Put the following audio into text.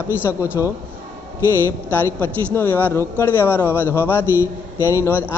આપી શકો છો કે તારીખ 25નો વ્યવહાર રોકડ વ્યવહાર હોવાથી તેની નોંધ.